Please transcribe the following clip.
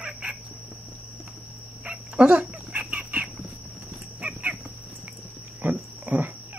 Asa? Ora.